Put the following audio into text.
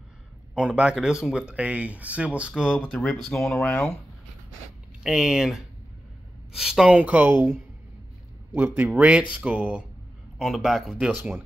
On the back of this one with a silver skull with the rivets going around. And Stone Cold with the red skull on the back of this one.